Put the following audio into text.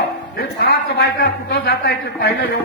हे पाच बायका कुठं जात आहे ते पाहिलं.